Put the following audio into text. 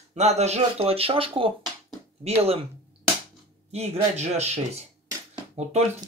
Надо жертвовать шашку белым и играть gh6. Вот только,